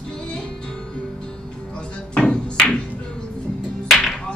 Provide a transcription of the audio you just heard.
Me, 'cause the things people refuse.